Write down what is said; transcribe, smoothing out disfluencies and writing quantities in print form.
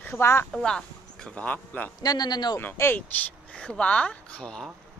Hvala. Hvala. No. No. H. Hva. Hvala.